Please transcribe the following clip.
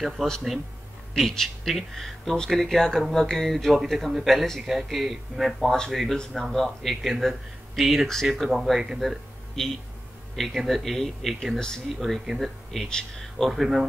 First name teach, ठीक है। तो उसके लिए क्या करूँगा कि जो अभी तक हमने पहले सीखा है कि मैं 5 वेरिएबल्स बनाऊंगा, एक के अंदर टी रख सेव करवाऊंगा, एक के अंदर ई, एक के अंदर ए, एक के अंदर सी और एक के अंदर एच, और फिर मैं।